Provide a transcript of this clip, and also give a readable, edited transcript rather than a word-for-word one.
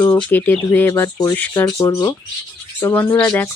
কেটে ধুয়ে এবার পরিষ্কার করব। তো বন্ধুরা দেখো।